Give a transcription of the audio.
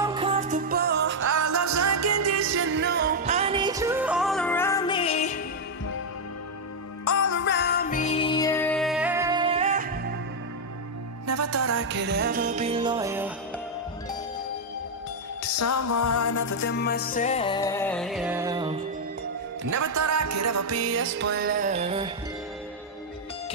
Comfortable. Our love's unconditional. I need you all around me. All around me, yeah. Never thought I could ever be loyal to someone other than myself. I never thought I could ever be a spoiler.